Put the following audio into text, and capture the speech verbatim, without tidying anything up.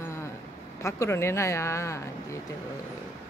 밖으로 내놔야 이제 저.